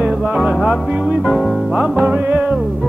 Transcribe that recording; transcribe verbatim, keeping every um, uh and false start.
I'm happy with Bambarel.